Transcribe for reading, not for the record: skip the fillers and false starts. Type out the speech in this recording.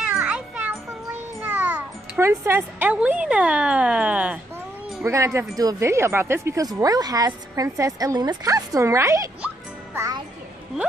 I found Felina. Princess Elena. We're gonna have to do a video about this because Royal has Princess Elina's costume, right? Yeah, I do.